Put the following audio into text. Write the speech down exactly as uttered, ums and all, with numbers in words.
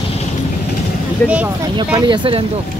इधर दिखाओ, यहाँ पहले ऐसे रहने दो।